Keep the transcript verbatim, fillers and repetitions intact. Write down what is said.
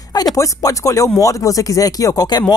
Aí depois pode escolher o modo que você quiser aqui, ó, qualquer modo.